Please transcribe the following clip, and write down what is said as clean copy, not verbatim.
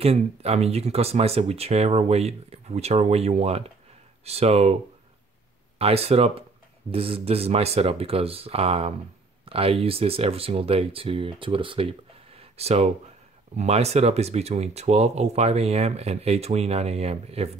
can, I mean, you can customize it whichever way you want. So I set up, this is my setup because I use this every single day to go to sleep. So my setup is between 12:05 a.m. and 8:29 a.m. If